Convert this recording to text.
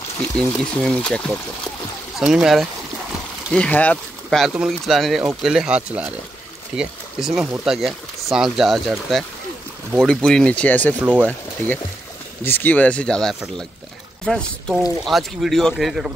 कि इनकी swimming check करो, समझ में आ रहा है? ये हाथ पैर तो मतलब कि चला नहीं रहे, अकेले हाथ चला रहे हैं, ठीक है। इसमें होता क्या, सांस ज़्यादा चढ़ता है, बॉडी पूरी नीचे ऐसे फ्लो है, ठीक है, जिसकी वजह से ज़्यादा एफर्ट लगता है। फ्रेंड्स तो आज की वीडियो क्रिएट।